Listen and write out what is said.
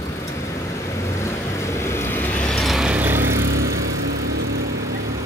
(no speech)